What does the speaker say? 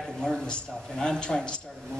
And learn this stuff, and I'm trying to start a movement.